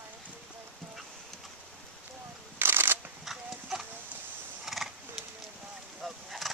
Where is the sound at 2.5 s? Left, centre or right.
Right.